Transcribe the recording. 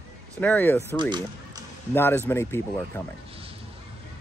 Scenario 3, not as many people are coming.